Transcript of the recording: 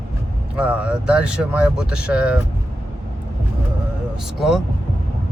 А далі має бути ще скло.